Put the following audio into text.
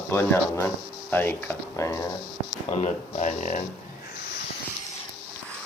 Abone olun, like atmayı unutmayın.